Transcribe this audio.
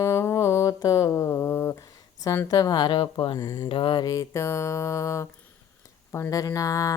होत संत भार पंढरीत. पंढरीनाथ.